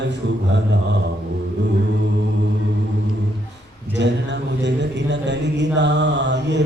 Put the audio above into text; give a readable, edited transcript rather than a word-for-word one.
శుభనాములు. జననము జగతిన కలిగిన.